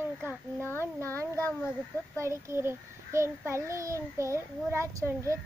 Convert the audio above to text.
நான் 4ஆம் வகுப்பு படிக்கிறேன். என் பள்ளியின் பெயர் ஊராட்சி ஒன்றிய.